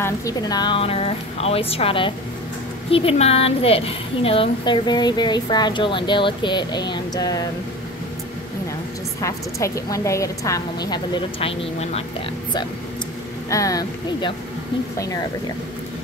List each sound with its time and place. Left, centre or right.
0.0 s a woman's voice: centre
9.2 s a woman's voice: centre
13.5 s a woman's voice: centre